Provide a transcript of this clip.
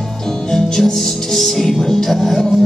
Just to see what I.